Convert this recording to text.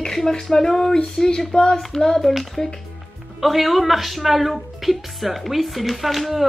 Écrit marshmallow ici, je pense, là, dans le truc. Oreo Marshmallow Peeps. Oui, c'est les fameux.